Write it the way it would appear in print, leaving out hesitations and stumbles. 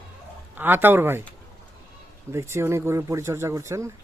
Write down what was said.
আতাউর ভাই, দেখছি উনি গরুর পরিচর্যা করছেন।